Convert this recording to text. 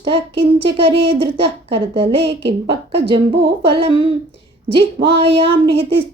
కించ కరే ధృతః కరతలే కిం పక్క జంబూఫలం జిహ్వాయాం నిహితి.